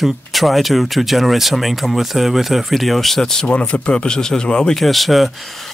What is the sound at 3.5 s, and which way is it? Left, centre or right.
Speech, left.